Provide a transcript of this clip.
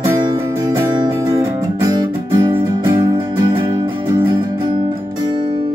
(no speech)